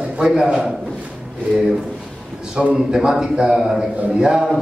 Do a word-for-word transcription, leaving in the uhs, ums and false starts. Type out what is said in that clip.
Escuela eh, son temáticas de actualidad.